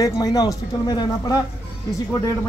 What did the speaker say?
एक महीना हॉस्पिटल में रहना पड़ा, किसी को 1.5।